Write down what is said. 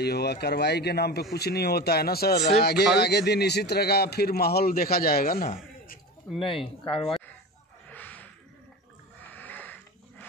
होगा। कार्रवाई के नाम पे कुछ नहीं होता है ना सर। आगे आगे दिन इसी तरह का फिर माहौल देखा जाएगा ना। नहीं, कार्रवाई।